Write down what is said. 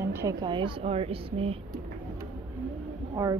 है गाइस, और इसमें और।